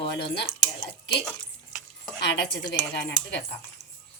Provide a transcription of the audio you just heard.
പോലെ ഒന്ന് ഇളക്കി അടച്ചത് വേകാനായിട്ട് വെക്കാം.